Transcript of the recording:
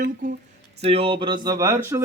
Цей образ завершили.